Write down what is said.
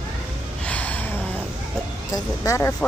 But does it matter for